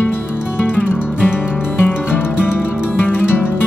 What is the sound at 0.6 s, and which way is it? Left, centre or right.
Music, left.